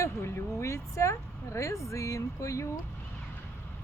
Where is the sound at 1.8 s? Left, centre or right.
Left.